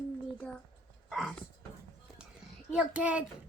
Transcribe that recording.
이렇게.